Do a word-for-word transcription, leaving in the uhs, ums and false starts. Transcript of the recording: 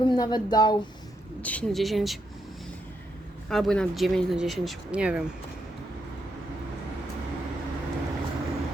Bym nawet dał dziesięć na dziesięć albo nawet dziewięć na dziesięć, nie wiem.